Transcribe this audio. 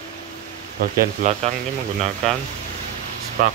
Bagian belakang ini menggunakan spakbor.